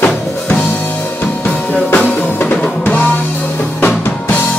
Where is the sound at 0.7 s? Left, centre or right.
Left.